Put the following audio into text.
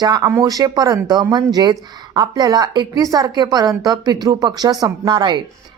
अमावस्येपर्यंत म्हणजेच आपल्याला 21 तारखेपर्यंत पितृपक्ष संपणार आहे.